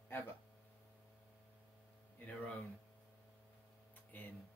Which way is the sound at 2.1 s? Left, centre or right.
Left.